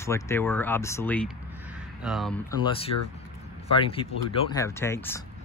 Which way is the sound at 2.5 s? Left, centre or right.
Centre.